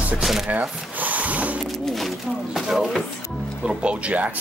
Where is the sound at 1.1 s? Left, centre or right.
Right.